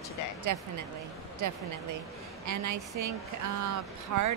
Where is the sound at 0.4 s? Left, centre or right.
Right.